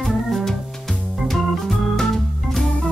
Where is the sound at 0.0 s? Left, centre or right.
Centre.